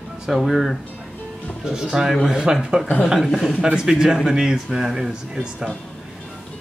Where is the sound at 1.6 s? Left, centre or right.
Centre.